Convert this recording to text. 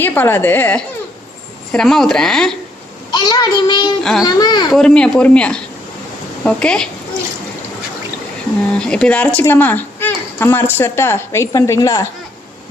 பாலா அது? சரி, அம்மா ஊத்துறேன். பொறுமையா பொறுமையா. ஓகே, இப்போ இதை அரைச்சிக்கலாமா? அம்மா அரைச்சிட்டு வரட்டா? வெயிட் பண்ணுறீங்களா?